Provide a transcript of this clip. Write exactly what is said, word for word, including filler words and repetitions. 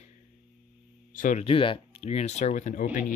So to do that, you're going to start with an open